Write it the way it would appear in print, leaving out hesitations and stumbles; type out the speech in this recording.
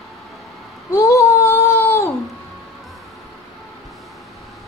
おー。